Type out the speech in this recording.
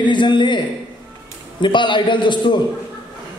टेलिभिजनले Nepal idol जस्तो।